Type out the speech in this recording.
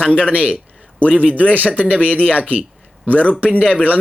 സംഘടനയെ ഒരു വിദ്വേഷത്തിന്റെ വേദിയാക്കി വെറുപ്പിന്റെ.